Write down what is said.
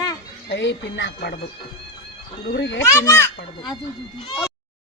ಏಯ್, ಪಿನ್ ಹಾಕ್ಬಾರ್ದು ಹುಡುಗರಿಗೆ, ಪಿನ್ ಹಾಕ್ಬಾರ್ದು. ಅದು.